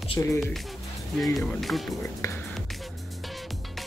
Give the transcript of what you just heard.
चलिए जी, यही है 1228।